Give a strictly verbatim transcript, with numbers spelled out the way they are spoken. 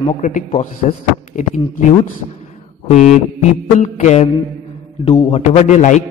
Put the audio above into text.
Democratic processes. It includes where people can do whatever they like.